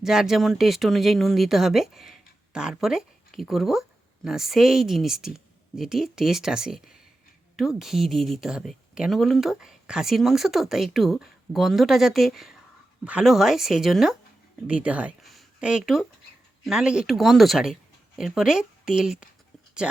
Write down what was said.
যার যেমন টেস্ট অনুযায়ী নুন দিতে হবে। তারপরে কী করব না, সেই জিনিসটি যেটি টেস্ট আসে একটু ঘি দিয়ে দিতে হবে। কেন বলুন তো, খাসির মাংস তো, তাই একটু গন্ধটা যাতে ভালো হয় সেই জন্য দিতে হয়। তাই একটু নাহলে একটু গন্ধ ছাড়ে। এরপরে তেল।